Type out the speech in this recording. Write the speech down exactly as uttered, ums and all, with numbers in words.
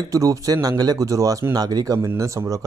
संयुक्त रूप से नांगलिया गुजरवास में नागरिक अभिनंदन समारोह।